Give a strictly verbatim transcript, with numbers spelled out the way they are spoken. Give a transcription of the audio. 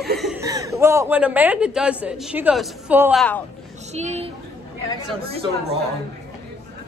Well, when Amanda does it, she goes full out. She... Yeah, that sounds so wrong.